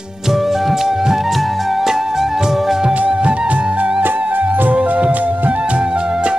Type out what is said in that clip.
(no speech)